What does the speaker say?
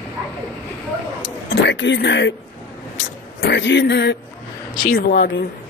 Break his neck. Break his neck. She's vlogging.